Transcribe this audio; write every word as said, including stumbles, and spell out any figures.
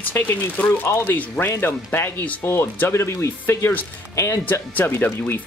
Taking you through all these random baggies full of W W E figures and W W E.